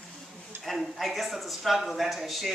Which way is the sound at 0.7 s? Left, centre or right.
Centre.